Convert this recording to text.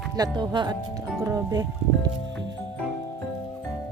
Latoha at Agrobe.